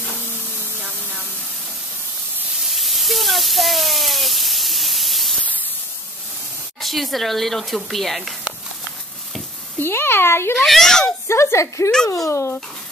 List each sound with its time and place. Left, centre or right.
2.7 s a sound: centre
6.8 s speech: centre
9.8 s speech: left
10.5 s speech: centre
11.2 s speech: left
12.3 s speech: left